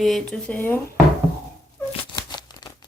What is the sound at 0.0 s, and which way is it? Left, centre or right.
Speech, centre.